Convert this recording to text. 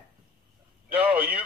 No, you.